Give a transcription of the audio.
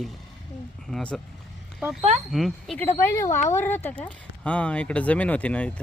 असं. पप्पा, हं? इकडे पहिले वावर होतं का? हां, इकडे जमीन होती ना इथं.